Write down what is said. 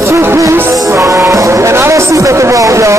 Two-piece, and I don't see nothing wrong, y'all.